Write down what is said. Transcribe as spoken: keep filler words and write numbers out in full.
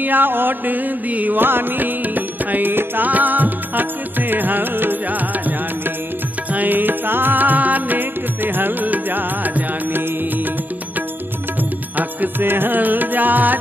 Odd दीवानी ऐता हक से हल जा जानी, ऐता नेक से हल जा जानी, हक से हल जा।